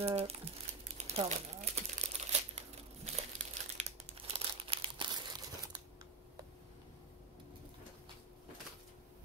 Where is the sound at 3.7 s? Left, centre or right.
Right.